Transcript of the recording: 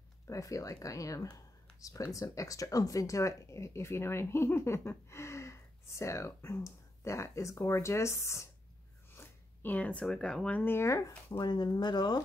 But I feel like I am just putting some extra oomph into it, if you know what I mean. So that is gorgeous. And so we've got one there, one in the middle.